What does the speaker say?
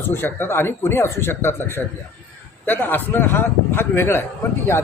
असू शकतात आणि कुणी असू शकतात, लक्षात घ्या. त्यात असणं हा भाग वेगळा आहे, पण ती यादी.